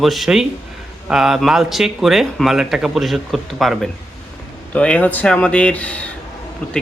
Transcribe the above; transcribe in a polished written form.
অবশ্যই মাল চেক করে মালের টাকা পরিশোধ করতে পারবেন। তো এ হচ্ছে আমাদের প্রত্যেক।